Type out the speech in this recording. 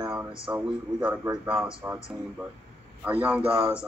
And so we got a great balance for our team. But our young guys,